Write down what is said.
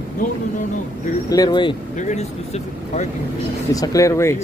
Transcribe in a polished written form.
No. Clear way. They're in a specific parking. It's a clear way.